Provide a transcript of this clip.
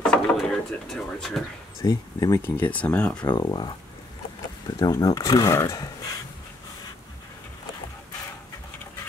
It's a little irritant towards her. See? Then we can get some out for a little while. But don't milk too hard.